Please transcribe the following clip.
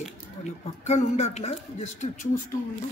వాళ్ళ పక్కన ఉండి అట్లా జస్ట్ చూస్తూ ఉండు.